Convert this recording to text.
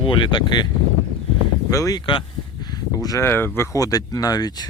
Доволі таки велика. Вже виходить навіть.